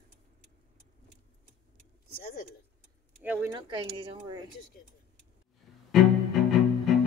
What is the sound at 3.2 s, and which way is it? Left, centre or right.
Speech, centre.